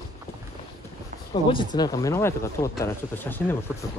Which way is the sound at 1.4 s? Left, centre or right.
Centre.